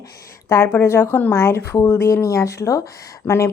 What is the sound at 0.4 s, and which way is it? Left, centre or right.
Speech, left.